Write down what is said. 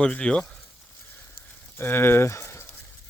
Olabiliyor.